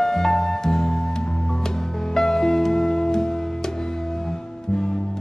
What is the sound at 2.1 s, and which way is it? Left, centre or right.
Music, centre.